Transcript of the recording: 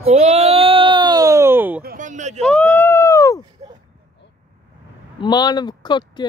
Oh! Man megjel. Woo! Man of cooking.